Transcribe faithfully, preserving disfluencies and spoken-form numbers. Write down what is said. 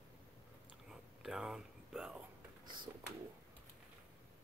Up, down, bell. So cool.